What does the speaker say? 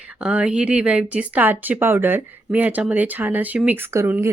ही रिवाईव्हची स्टार्चची powder मी ह्याच्यामध्ये छान अशी मिक्स करून घेते.